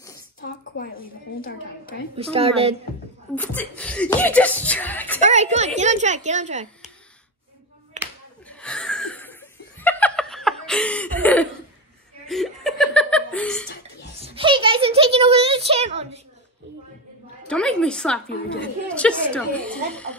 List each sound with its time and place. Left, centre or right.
0.4 s a woman's voice: left
2.1 s a woman's voice: centre
3.3 s speech: centre
5.2 s a woman's voice: right
8.0 s clapping: right
8.5 s laughter: centre
12.3 s chuckle: centre
14.2 s a sound: centre
17.5 s speech: centre
18.3 s a woman's voice: left
18.9 s speech: centre